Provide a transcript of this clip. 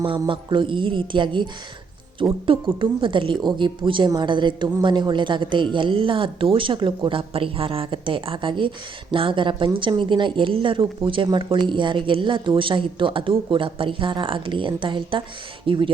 ಮಕ್ಕಳು ಈ ರೀತಿಯಾಗಿ ಒಟ್ಟು ಕುಟುಂಬದಲ್ಲಿ ಹೋಗಿ ಪೂಜೆ ಮಾಡಿದ್ರೆ ತುಂಬಾ ಒಳ್ಳೆಯದಾಗುತ್ತೆ. ಎಲ್ಲ ದೋಷಗಳು ಕೂಡ ಪರಿಹಾರ ಆಗುತ್ತೆ. ಹಾಗಾಗಿ ನಾಗರ ಪಂಚಮಿ ದಿನ ಎಲ್ಲರೂ ಪೂಜೆ ಮಾಡ್ಕೊಳ್ಳಿ. ಯಾರಿಗೆಲ್ಲ ದೋಷ ಇತ್ತು ಅದು ಕೂಡ ಪರಿಹಾರ ಆಗಲಿ ಅಂತ ಹೇಳ್ತಾ ಈ ವಿಡಿಯೋ.